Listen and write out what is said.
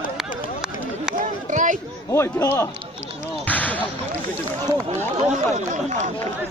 Try.